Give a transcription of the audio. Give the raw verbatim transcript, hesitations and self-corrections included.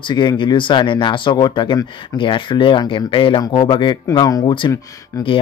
Ke ngilwisane naso, kodwa ke ngiyahluleka ngempela ngoba ke kungangokuthi.